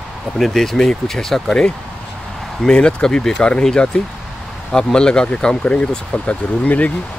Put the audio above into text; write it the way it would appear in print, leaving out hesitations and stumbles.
अपने देश में ही कुछ ऐसा करें। मेहनत कभी बेकार नहीं जाती। आप मन लगा के काम करेंगे तो सफलता ज़रूर मिलेगी।